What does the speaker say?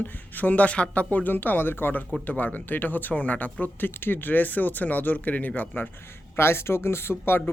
সন্ধ্যা 7টা পর্যন্ত আমাদেরকে অর্ডার করতে পারবেন। তো এটা হচ্ছে ওড়নাটা। প্রত্যেকটি ড্রেসে হচ্ছে নজর কেড়ে নিবে আপনার। প্রাইসটাও কিন্তু সুপার।